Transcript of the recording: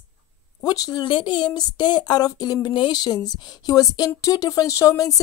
which let him stay out of eliminations. He was in two different showmances.